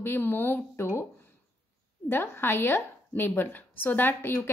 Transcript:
Be moved to the higher nibble so that you can.